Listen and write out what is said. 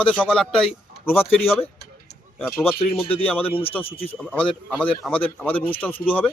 আমাদের সকাল 8টায় প্রভাত ফেরি হবে। প্রভাত ফেরির মধ্যে দিয়ে আমাদের অনুষ্ঠান সূচি আমাদের আমাদের আমাদের আমাদের অনুষ্ঠান শুরু হবে।